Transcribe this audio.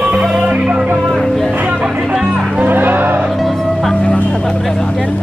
Ya, jadikan itu Bapak Presiden.